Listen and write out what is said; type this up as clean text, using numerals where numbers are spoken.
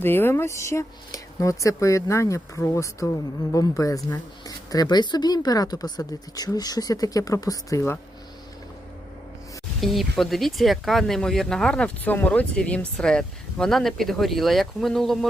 Дивимось ще. Ну, це поєднання просто бомбезне. Треба і собі імперату посадити. Чогось щось я таке пропустила. І подивіться, яка неймовірно гарна в цьому році Вімс Ред. Вона не підгоріла, як в минулому.